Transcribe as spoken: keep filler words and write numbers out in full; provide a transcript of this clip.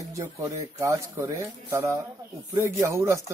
করে কাজ করে তারা উপরে গিয়া হৌ রাস্তা।